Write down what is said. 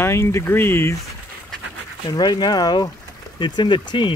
9 degrees, and right now it's in the teens.